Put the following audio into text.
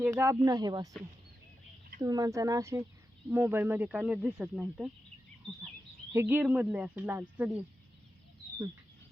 हे गाभणं आहे वासरू. तुम्ही माणसांना असे मोबाईलमध्ये का नीट दिसत नाही तर. हो का? हे गिरमधलं आहे असं लाल चढी.